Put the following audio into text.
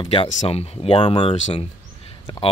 I've got some wormers and